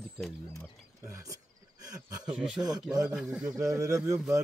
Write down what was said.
Dikkat ediyorum bak. Şu işe bak ya. Aynen, köpeğe veremiyorum. Ben.